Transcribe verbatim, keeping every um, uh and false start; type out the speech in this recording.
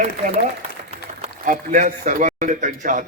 त्याला आपल्या सर्वांना त्यांच्या.